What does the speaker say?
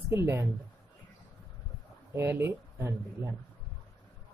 Land, LAND, land.